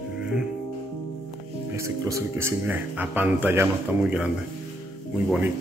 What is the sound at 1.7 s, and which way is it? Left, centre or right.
Speech, centre.